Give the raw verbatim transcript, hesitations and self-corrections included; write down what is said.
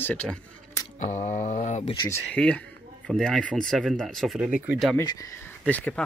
Uh, which is here from the iPhone seven that suffered a liquid damage. This capacitor.